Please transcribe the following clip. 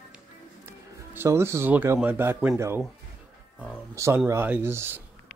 So this is a look out my back window. Sunrise.